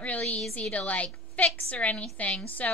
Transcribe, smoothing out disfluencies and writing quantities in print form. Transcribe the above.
Really easy to like fix or anything. So